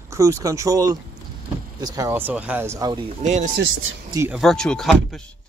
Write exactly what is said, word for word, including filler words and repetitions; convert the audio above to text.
Cruise control. This car also has Audi Lane Assist, the virtual cockpit.